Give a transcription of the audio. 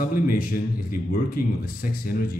Sublimation is the working of the sex energy.